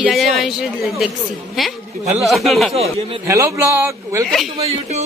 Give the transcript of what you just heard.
রাজার মানুষের দেখছি। হ্যাঁ, Hello, hello vlog, welcome to my YouTube.